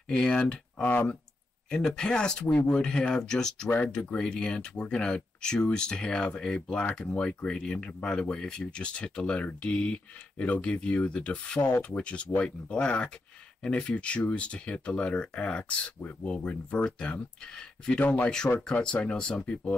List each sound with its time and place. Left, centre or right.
0.1 s speech: centre
18.0 s speech: left
18.6 s speech: centre